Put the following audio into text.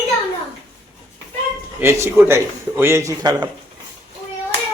AC কোথায়? ওই AC খারাপ।